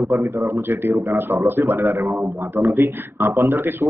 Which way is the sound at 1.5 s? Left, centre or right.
Right.